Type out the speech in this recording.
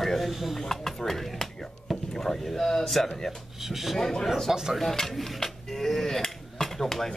Good. 3. You go. You can probably get it. 7, yeah. Buster. Yeah. Don't blame me.